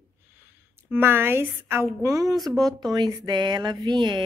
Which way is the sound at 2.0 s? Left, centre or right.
Right.